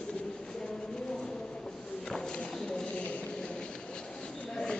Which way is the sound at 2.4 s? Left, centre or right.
Left.